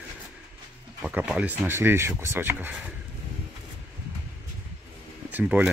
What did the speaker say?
Покопались, нашли еще кусочков. Тем более.